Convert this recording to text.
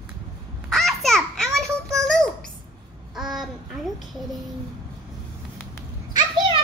Awesome! I want Hoopa Loops. Are you kidding? Up here!